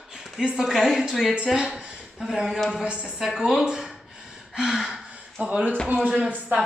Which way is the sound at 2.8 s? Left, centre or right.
Centre.